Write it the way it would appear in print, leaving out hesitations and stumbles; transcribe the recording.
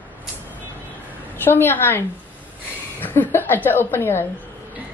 Show me your hand. Acha, open your eyes.